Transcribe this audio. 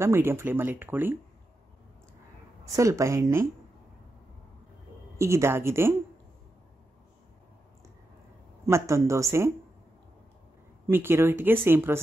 Medium ಫ್ಲೇಮಲ್ಲಿ ಇಟ್ಕೊಳ್ಳಿ. ಸ್ವಲ್ಪ ಎಣ್ಣೆ. ಈಗಿದಾಗಿದೆ. ಮತ್ತೊಂದು ದೋಸೆ. ಮಿಕ್ಕಿರೋ ಹಿಟ್ಟಿಗೆ ಸೇಮ್ ಪ್ರೊಸೆಸ್.